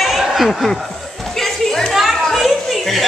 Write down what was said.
Because he's not keeping it.